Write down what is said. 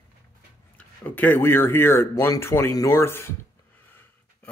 Okay, we are here at 120 North.